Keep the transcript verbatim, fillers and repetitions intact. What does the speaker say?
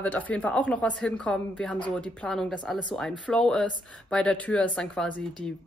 Wird auf jeden Fall auch noch was hinkommen. Wir haben so die Planung, dass alles so ein Flow ist. Bei der Tür ist dann quasi die